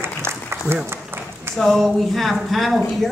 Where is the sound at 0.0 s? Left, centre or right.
Right.